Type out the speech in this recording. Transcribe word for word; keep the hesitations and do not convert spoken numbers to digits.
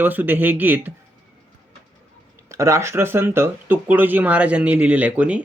वसू दे हे गीत राष्ट्रसंत तुकडोजी महाराजांनी लिहिलेलं आहे. कोणी?